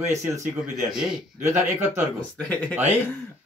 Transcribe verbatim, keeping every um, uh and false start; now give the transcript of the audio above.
एसएलसीको विद्यार्थी है, दुई हजार एकहत्तरको है।